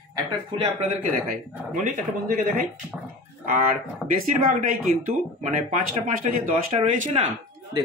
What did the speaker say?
একটা খুলে আপনাদেরকে দেখাই, মল্লিক একটা বন্ধুদেরকে দেখাই। আর বেশিরভাগটাই কিন্তু মানে পাঁচটা পাঁচটা যে 10টা রয়েছে না,